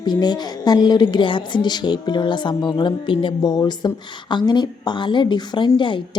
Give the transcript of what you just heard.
പിന്നെ നല്ലൊരു ഗ്രാപ്സിന്റെ ഷേപ്പിലുള്ള സംഭവങ്ങളും പിന്നെ ബോൾസും അങ്ങനെ പല ഡിഫറെന്റ്.